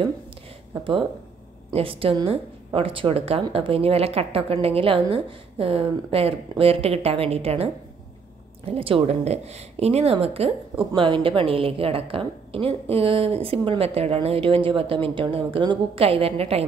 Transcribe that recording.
അപ്പോൾ ജസ്റ്റ് ഒന്ന് ഉടച്ചു കൊടുക്കാം. അപ്പോൾ ഇനി വല്ല കട്ടൊക്കെ ഉണ്ടെങ്കിൽ അതൊന്ന് വേറിട്ട് കിട്ടാൻ വേണ്ടിയിട്ടാണ്. നല്ല ചൂടുണ്ട്. ഇനി നമുക്ക് ഉപ്മാവിന്റെ പണിയിലേക്ക് കടക്കാം. ഇനി സിമ്പിൾ മെത്തേഡാണ്. ഒരു 5-10 മിനിറ്റ് കൊണ്ട് നമുക്കിതൊന്ന് കുക്കായി വരേണ്ട ടൈം.